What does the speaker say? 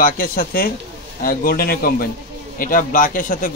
ব্ল্যাকের সাথে গোল্ডেনের কম্বাইন, এটা ব্ল্যাকের সাথে।